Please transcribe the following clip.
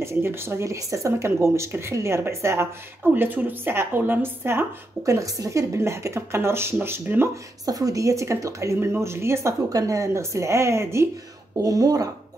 عندي البشرة ديالي حساسة ما كنقومش، كنخليها ربع ساعة اولا ثلث ساعة اولا نص ساعة، وكنغسل غير بالماء هكا، كنبقى نرش نرش بالماء صافي، ودياتي كنطلق عليهم الماء ورجليا صافي، وكنغسل عادي. ومورا.